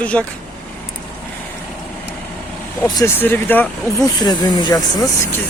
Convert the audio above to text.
Olacak. O sesleri bir daha uzun süre duymayacaksınız ki.